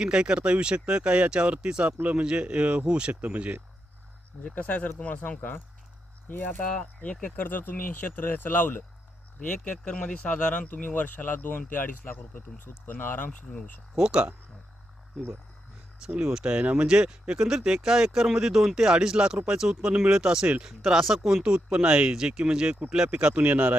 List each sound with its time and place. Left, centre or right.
0.0 s speech: centre
4.5 s speech: left
7.3 s speech: left
9.7 s speech: left
13.9 s speech: centre
16.2 s speech: centre
21.4 s speech: centre